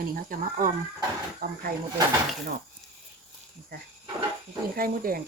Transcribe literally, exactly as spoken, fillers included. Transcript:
วันนี้เขาจะมาออม ออมไข่มดแดงค่ะพี่น้อง นี่ค่ะ จริงๆไข่มดแดง